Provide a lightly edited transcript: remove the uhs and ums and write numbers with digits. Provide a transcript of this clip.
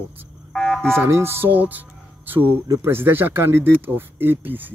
It's an insult to the presidential candidate of APC.